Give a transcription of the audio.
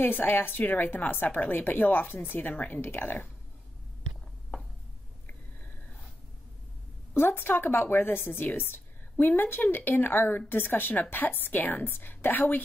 Case, I asked you to write them out separately, but you'll often see them written together. Let's talk about where this is used. We mentioned in our discussion of PET scans that how we